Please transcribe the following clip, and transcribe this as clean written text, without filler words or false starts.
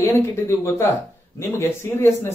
ಏನಕ್ಕೆ ಇಟ್ಟಿದ್ದೀವಿ ಗೊತ್ತಾ? ನಿಮಗೆ ಸೀರಿಯಸ್ನೆಸ್.